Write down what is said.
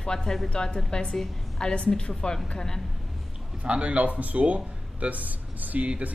Vorteil bedeutet, weil sie alles mitverfolgen können. Die Verhandlungen laufen so, dass